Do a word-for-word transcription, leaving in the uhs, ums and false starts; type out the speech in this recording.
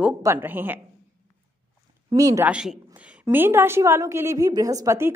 बन रहे हैं। मीन राशि। मीन राशि वालों के लिए भी बृहस्पति।